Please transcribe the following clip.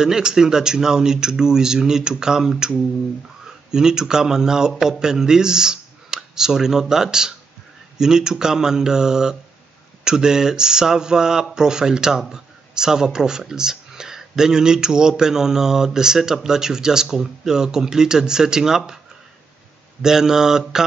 The next thing that you now need to do is you need to come and now open this. Sorry, not that. You need to come and to the server profile tab, server profiles. Then you need to open on the setup that you've just completed setting up. Then come.